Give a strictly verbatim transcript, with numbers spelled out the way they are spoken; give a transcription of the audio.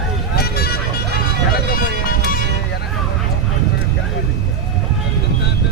వెనక పోయి.